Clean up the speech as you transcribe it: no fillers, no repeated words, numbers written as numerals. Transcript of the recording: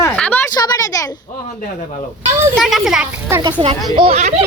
আবার সবারে দেন। ও হন দেখা যায় ভালো। তোর কাছে রাখ, তোর কাছে রাখ। ও।